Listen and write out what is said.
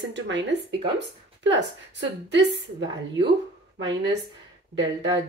Into minus becomes plus. So this value minus delta